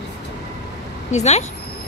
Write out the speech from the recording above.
Не знаешь?